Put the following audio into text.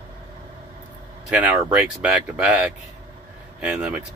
10-hour breaks back to back, and them